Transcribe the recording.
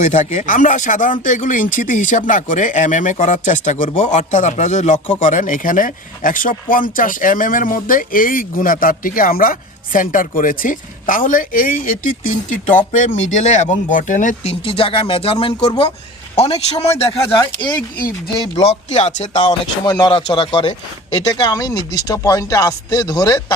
হয়ে থাকে। আমরা সাধারণত এগুলো ইঞ্চিতে হিসাব না করে এমএমএ করার চেষ্টা করব। অর্থাৎ আপনারা যদি লক্ষ্য করেন, এখানে 150 mm এর মধ্যে এই গুণাতারটিকে আমরা সেন্টার করেছি। তাহলে এটি তিনটি টপে, মিডলে এবং বটনে তিনটি জায়গায় মেজারমেন্ট করব। অনেক সময় দেখা যায় এই যে ব্লকটি আছে তা অনেক সময় নড়াচড়া করে, এটাকে আমি নির্দিষ্ট পয়েন্টে আসতে ধরে।